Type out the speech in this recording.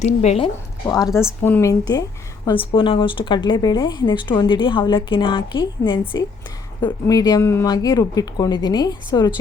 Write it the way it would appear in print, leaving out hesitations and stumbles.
ಉದ್ದಿನಬೇಳೆ, ಅರ್ಧ ಸ್ಪೂನ್ ಮೆಂತ್ಯ, ಒಂದು ಸ್ಪೂನ್ ಆಗುವಷ್ಟು ಕಡಲೆಬೇಳೆ, ನೆಕ್ಸ್ಟ್ ಒಂದು ಇಡೀ ಅವಲಕ್ಕಿನ ಹಾಕಿ ನೆನೆಸಿ ಮೀಡಿಯಮ್ ಆಗಿ ರುಬ್ಬಿಟ್ಕೊಂಡಿದ್ದೀನಿ. ಸೊ ರುಚಿ.